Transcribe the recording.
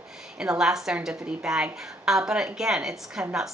in the last Serendipity bag, but again, it's kind of not